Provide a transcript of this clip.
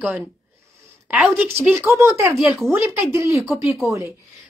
عاودي كتبي ال commentaire ديالك هو اللي بقى ديري ليه copier coller.